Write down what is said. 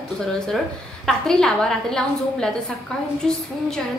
तो सरळ सरळ रात्री लावा, रात्री लावून झोपला तर सकाळी तुमची स्किन जी आहे.